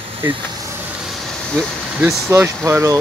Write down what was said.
This slush puddle